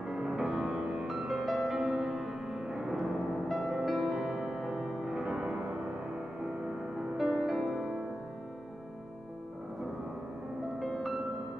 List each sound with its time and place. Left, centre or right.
0.0 s music: centre
1.0 s music: centre
7.0 s music: centre
10.8 s music: centre